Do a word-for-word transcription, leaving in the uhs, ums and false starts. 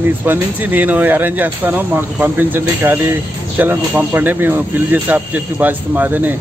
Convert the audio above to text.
స్పందించి నేను అరేంజ్ చేస్తాను, మాకు పంపించండి, ఖాళీ సిలిండర్లు పంపండి, మేము ఫిల్ చేసి ఆపు చెప్పి బాధ్యత మాదని.